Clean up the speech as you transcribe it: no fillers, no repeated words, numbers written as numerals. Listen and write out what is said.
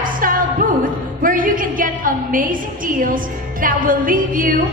Lifestyle booth where you can get amazing deals that will leave you